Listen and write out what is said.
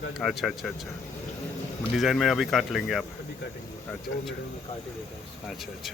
अच्छा, डिज़ाइन में अभी काट लेंगे आप? अभी काटेंगे। 2 मिनट में काट ही देता है। अच्छा।